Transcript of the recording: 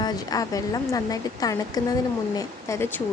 ആ വെള്ളം നന്നായിട്ട് തണുക്കുന്നതിന് മുന്നേ, അതായത് ചൂട്.